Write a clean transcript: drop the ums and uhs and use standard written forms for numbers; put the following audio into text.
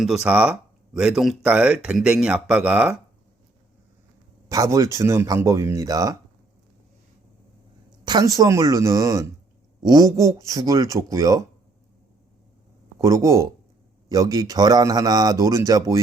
전도사 외동딸 댕댕이 아빠가 밥을 주는 방법입니다. 탄수화물로는 오곡죽을 줬고요. 그리고 여기 계란 하나 노른자.